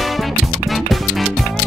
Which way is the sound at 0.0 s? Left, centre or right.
Centre.